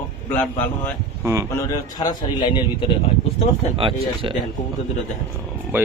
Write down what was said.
Blood ভালো হয়, মানে ওটা ছাড়াছাড়ি লাইনের ভিতরে হয়, বুঝতে পারছেন? আচ্ছা। দেখেন কবুতর দুটো দেখেন। ভাই।